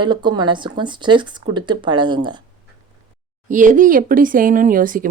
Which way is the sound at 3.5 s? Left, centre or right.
Right.